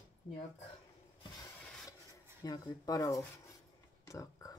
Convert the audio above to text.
Nějak vypadalo. Tak.